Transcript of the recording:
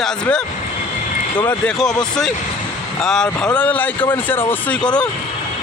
আসবে, তোমরা দেখো অবশ্যই। আর ভালো লাগলে like, comment, share অবশ্যই করো।